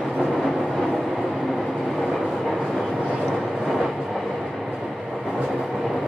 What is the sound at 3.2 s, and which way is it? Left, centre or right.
Vehicle, centre.